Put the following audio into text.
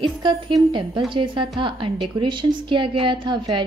इसका theme temple जैसा था एंड डेकोरेशंस किया गया था।